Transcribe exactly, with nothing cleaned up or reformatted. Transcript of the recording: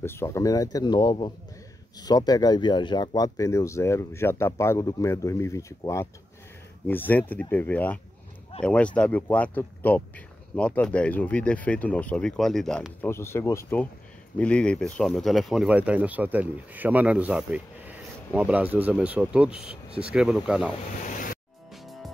Pessoal, a caminhonete é nova, só pegar e viajar, quatro pneus zero, já tá pago o documento dois mil e vinte e quatro, isenta de I P V A, é um S W quatro top, nota dez, não vi defeito não, só vi qualidade. Então se você gostou, me liga aí, pessoal, meu telefone vai estar aí na sua telinha. Chama nós no zap aí. Um abraço, Deus abençoe a todos, se inscreva no canal.